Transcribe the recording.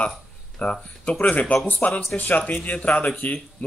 Tá? Então, por exemplo, alguns parâmetros que a gente já tem de entrada aqui no